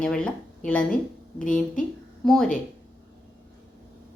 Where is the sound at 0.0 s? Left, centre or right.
Centre.